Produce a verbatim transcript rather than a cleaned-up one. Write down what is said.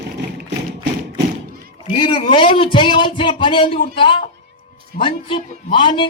మీరు రోజు చేయవలసిన పని ఏంది గుర్తా? మంచి మార్నింగ్.